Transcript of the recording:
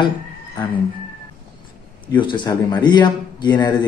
Amén. Dios te salve María, llena eres de